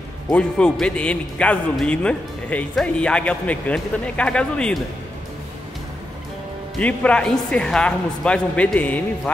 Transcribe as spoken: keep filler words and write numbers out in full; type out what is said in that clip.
Hoje foi o B D M Gasolina. É isso aí, Águia Automecânica também é carro gasolina. E para encerrarmos mais um B D M, vai.